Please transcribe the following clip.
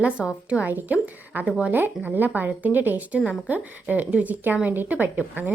സോഫ്റ്റും ആയിരിക്കും. അതുപോലെ നല്ല പഴത്തിന്റെ ടേസ്റ്റും നമുക്ക് രുചിക്കാൻ വേണ്ടിയിട്ട് പറ്റും. അങ്ങനെ.